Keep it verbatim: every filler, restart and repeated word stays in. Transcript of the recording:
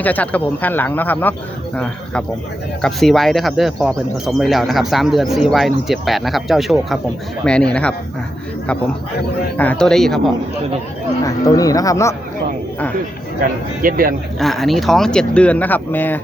ชัดๆครับผมแผ่นหลังเนาะครับเนาะอ่าครับผมกับ ซี วาย ด้วยครับเด้อพอเพิ่นผสมไว้แล้วนะครับสามเดือน ซี วาย หนึ่งเจ็ดแปดนะครับเจ้าโชคครับผมแม่นี่นะครับอ่าครับผม อ่าตัวใดอีกครับพ่อ ตัวนี้ อ่าตัวนี้นะครับเนาะ ต้อง อ่า กันเจ็ดเดือน อ่าอันนี้ท้องเจ็ดเดือนนะครับแม่